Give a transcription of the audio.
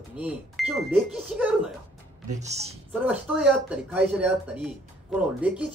に、基本歴史があるのよ。歴史。それは人であったり会社であったり、この歴史。